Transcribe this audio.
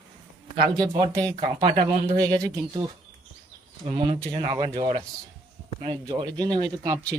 কালকের পর থেকে কাঁপাটা বন্ধ হয়ে গেছে, কিন্তু মনে হচ্ছে যেন আবার জ্বর আসছে, মানে জ্বরের জন্য হয়তো কাঁপছিল।